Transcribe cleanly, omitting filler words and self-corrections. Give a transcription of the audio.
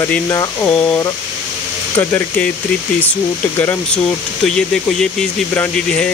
मरीना और कदर के 3 पीस सूट, गरम सूट। तो ये देखो, ये पीस भी ब्रांडेड है।